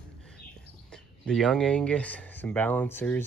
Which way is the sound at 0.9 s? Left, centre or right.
Centre.